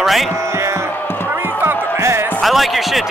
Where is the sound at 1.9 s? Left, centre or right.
Right.